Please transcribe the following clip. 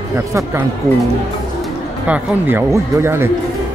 แอบแซ่บกลางกรุง พาข้าวเหนียวโอ้ยเยอะแยะเลย